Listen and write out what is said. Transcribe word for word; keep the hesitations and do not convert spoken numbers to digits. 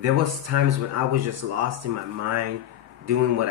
There was times when I was just lost in my mind, doing what